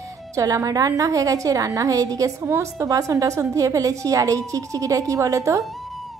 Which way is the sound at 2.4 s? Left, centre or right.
Right.